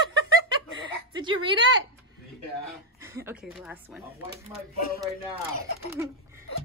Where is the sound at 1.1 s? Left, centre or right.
Centre.